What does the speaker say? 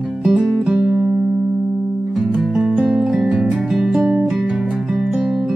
(no speech)